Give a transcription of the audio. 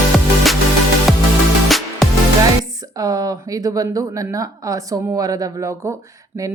Guys, ಇದು ಬಂದು ನನ್ನ ಸೋಮವಾರದ ವ್ಲಾಗು. ನಿನ್ನೆ.